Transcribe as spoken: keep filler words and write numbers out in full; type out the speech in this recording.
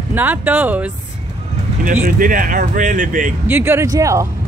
Not those. In Argentina are really big. You'd go to jail.